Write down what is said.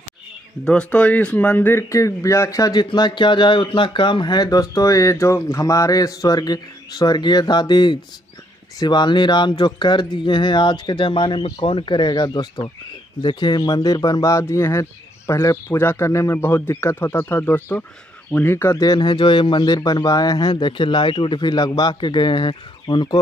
दोस्तों इस मंदिर की व्याख्या जितना किया जाए उतना कम है। दोस्तों ये जो हमारे स्वर्गीय दादी शिवानी राम जो कर दिए हैं, आज के ज़माने में कौन करेगा दोस्तों। देखिए मंदिर बनवा दिए हैं, पहले पूजा करने में बहुत दिक्कत होता था दोस्तों, उन्हीं का then है जो ये मंदिर बनवाए हैं। देखिए लाइट उइट भी लगवा के गए हैं उनको।